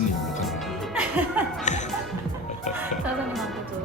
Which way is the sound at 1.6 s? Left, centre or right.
Left.